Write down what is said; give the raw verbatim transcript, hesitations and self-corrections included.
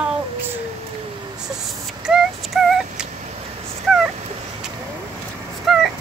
Skirt, skirt, skirt, skirt.